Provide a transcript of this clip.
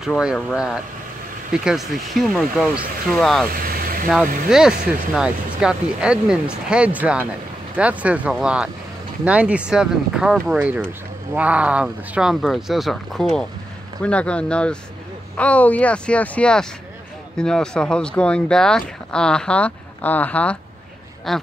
Enjoy a rat because the humor goes throughout. Now this is nice. It's got the Edmunds heads on it. That says a lot. 97 carburetors. Wow, the Strombergs, those are cool. We're not going to notice. Oh, yes, yes, yes. You notice the hose going back? Uh-huh, uh-huh. And of